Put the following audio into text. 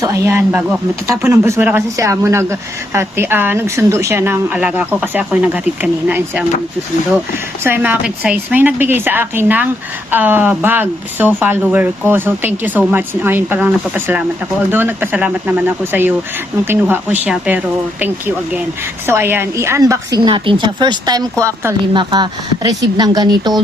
So ayan, bago ako matatapon ng basura kasi si Amo nagsundo siya ng alaga ko kasi ako yung naghatid kanina and si Amo nagsusundo. So ay mga kid size, may nagbigay sa akin ng bag. So follower ko. So thank you so much. Ngayon pa lang nagpapasalamat ako. Although nagpasalamat naman ako sa iyo nung kinuha ko siya, pero thank you again. So ayan, i-unboxing natin siya. First time ko actually maka-receive ng ganito.